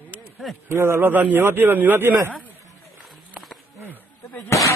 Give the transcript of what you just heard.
ငါလောသာ မြင်မပြည့်မယ် မြင်မပြည့်မယ်။